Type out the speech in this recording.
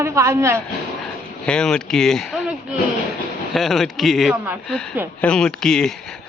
হ্যাঁ মুটকি, হ্যাঁ মুটকি, হ্যাঁ মুটকি।